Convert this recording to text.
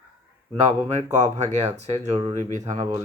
নবমের ক ভাগে আছে জরুরি বিধানাবলী।